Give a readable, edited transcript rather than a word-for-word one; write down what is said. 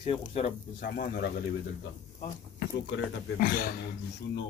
خو سره سامان راغلی وي دلته، څو کریټه پیپسیانو، جوسونو.